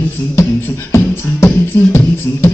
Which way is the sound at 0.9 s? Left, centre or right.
Left.